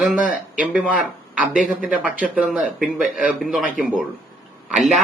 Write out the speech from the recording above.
11 എംപിമാർ അദ്ദേഹത്തിന്റെ പക്ഷത്ത് നിന്ന് പിന്തുണയ്ക്കുമ്പോൾ അല്ലാ.